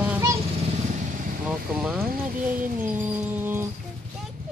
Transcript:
Mau kemana dia ini?